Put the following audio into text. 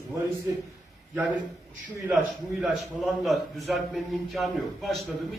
Varisi yani şu ilaç bu ilaç falan da düzeltmenin imkanı yok. Başladı mı?